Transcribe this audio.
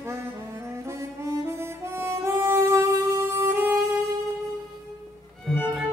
(no speech)